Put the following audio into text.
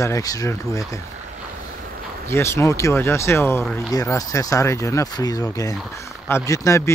Accident हुए थे ये स्नो की वजह से, और ये रास्ते सारे जो है ना फ्रीज़ हो गए हैं। अब जितना भी।